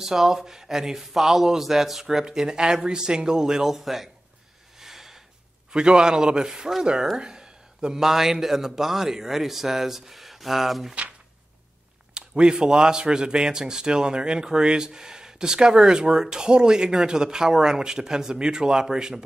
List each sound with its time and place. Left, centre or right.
0.0 s a man's voice: centre
4.7 s a sound: centre
5.7 s a man's voice: right
12.1 s speech: right